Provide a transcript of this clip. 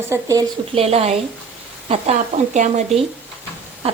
असं तेल सुटलेलं आहे. आता आपण त्यामध्ये.